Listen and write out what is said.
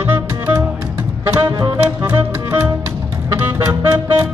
(no speech)